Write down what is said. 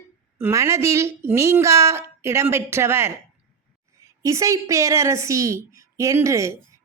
மனதில் நீங்கா இடம்பெற்றவர். இசைப்பேரரசி என்று.